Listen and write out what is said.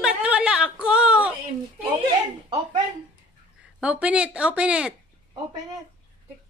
Ba't wala ako? Open! Open! Open it, open it. Open it.